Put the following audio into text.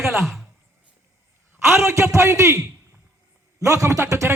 ఆరోగ్యం పోయింది, లోకం తట్టు.